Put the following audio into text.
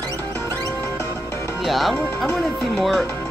Yeah, I want to see more.